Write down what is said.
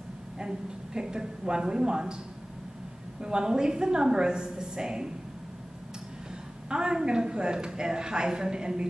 and pick the one we want. We want to leave the numbers the same. I'm going to put a hyphen in between.